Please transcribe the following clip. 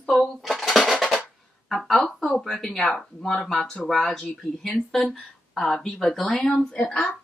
I'm also breaking out one of my Taraji P. Henson Viva Glams, and I